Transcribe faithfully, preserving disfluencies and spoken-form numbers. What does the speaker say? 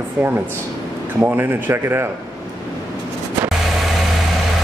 Performance. Come on in and check it out.